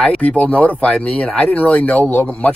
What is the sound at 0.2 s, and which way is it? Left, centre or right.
Speech, left.